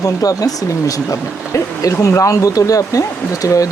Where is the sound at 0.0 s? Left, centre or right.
Left.